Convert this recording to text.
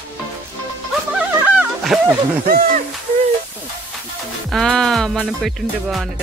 మనం పెట్టుంటే బాగుంది.